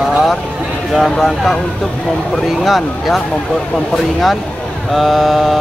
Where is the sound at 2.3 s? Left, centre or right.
Centre.